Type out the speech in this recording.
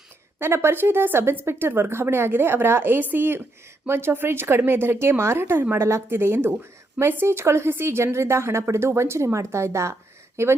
ನನ್ನ ಪರಿಚಯದ sub inspector ವರ್ಗಾವಣೆ ಆಗಿದೆ, ಅವರ ಎಸಿ, ಮಂಚ, ಫ್ರಿಡ್ಜ್ ಕಡಿಮೆ ದರಕ್ಕೆ ಮಾರಾಟ ಮಾಡಲಾಗ್ತಿದೆ ಎಂದು ಮೆಸೇಜ್ ಕಳುಹಿಸಿ ಜನರಿಂದ ಹಣ ಪಡೆದು ವಂಚನೆ ಮಾಡ್ತಾ ಇದ್ದ. ಈ.